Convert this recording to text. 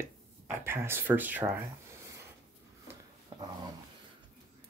I passed first try.